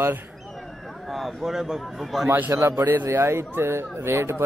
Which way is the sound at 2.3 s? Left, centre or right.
Right.